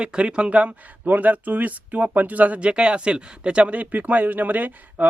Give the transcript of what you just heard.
खरीप हंगाम 2024 किंवा 25 असं जे काही असेल त्याच्यामध्ये पीक विमा योजनेमध्ये.